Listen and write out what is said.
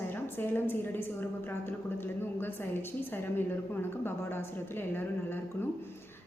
சாய்ராம். சேலம் சீரடி சிவரூப பிரார்த்தனை கூடத்துலேருந்து உங்கள் சாய்லட்சுமி. சாய்ராம். எல்லோருக்கும் வணக்கம். பாபாவோட ஆசீர்வாதத்தில் எல்லோரும் நல்லா இருக்கணும்.